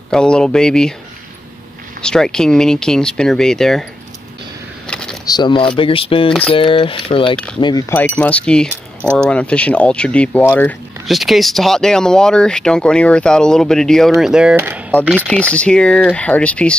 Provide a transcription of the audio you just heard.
Got a little baby Strike King Mini King spinnerbait there. Some bigger spoons there for like maybe pike, muskie, or when I'm fishing ultra deep water. Just in case it's a hot day on the water, don't go anywhere without a little bit of deodorant there. These pieces here are just pieces.